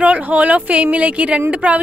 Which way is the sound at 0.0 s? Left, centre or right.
Right.